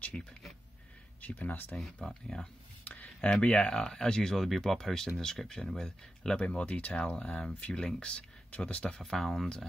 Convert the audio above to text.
Cheap and nasty, but yeah. But yeah, as usual, there'll be a blog post in the description with a little bit more detail, a few links to other stuff I found.